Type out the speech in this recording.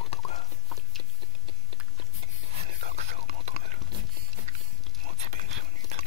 ことが正確さを求めるモチベーションにつな。